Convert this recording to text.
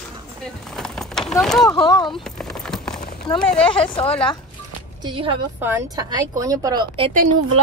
Don't go home. No me dejes sola. Did you have a fun time? Ay, coño, pero este new vlog.